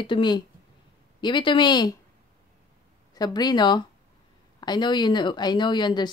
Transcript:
It to me. Give it to me. Sabrino. I know you know. I know you understand.